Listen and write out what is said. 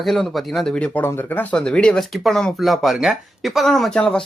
வகையில் வந்து பார்த்தீங்கன்னா இந்த வீடியோ போட வந்திருக்கிறேன். ஸோ அந்த வீடியோவை ஸ்கிப் பண்ணாம ஃபுல்லாக பாருங்க. இப்போ தான் நம்ம சேனல் ஃபஸ்ட்.